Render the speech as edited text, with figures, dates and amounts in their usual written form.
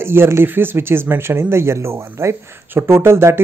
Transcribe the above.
Yearly fees, which is mentioned in the yellow one, right? So total that